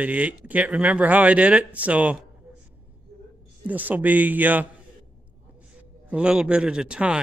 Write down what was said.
Can't remember how I did it, so this will be a little bit at a time.